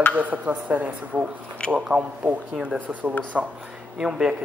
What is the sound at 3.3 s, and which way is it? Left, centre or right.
Speech, centre.